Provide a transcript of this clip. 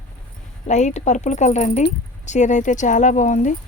Light purple colour అండి. చీర అయితే చాలా బాగుంది.